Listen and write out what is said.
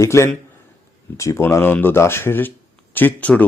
লিখলেন, জীবনানন্দ দাশের চিত্ররূপ।